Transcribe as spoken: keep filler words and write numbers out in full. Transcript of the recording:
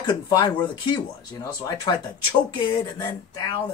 Couldn't find where the key was, you know, so I tried to choke it and then down.